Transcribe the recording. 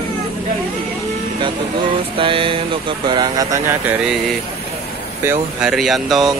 Kita tunggu stay untuk keberangkatannya dari PO Haryanto.